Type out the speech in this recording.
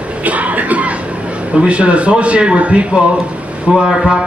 So we should associate with people who are proper.